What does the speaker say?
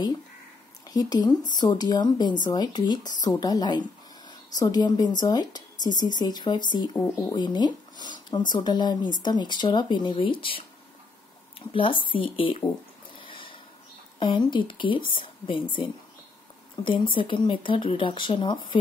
Heating sodium benzoate with soda lime. Sodium benzoate C6H5COONa and soda lime is the mixture of NaOH plus CaO, and it gives benzene. Then second method, reduction of